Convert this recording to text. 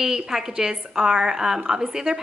Packages are obviously their